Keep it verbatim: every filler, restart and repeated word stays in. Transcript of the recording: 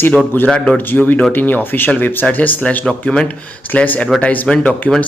Dot Gujarat dot gov dot ઇનની official website છે slash document slash advertisement document.